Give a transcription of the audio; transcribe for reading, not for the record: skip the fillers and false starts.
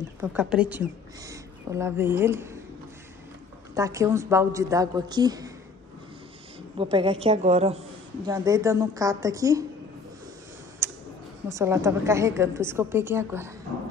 Pra ficar pretinho. Eu lavei ele. Taquei uns balde d'água aqui. Vou pegar aqui agora, ó. Já andei dando um cata aqui. Meu celular tava carregando, por isso que eu peguei agora.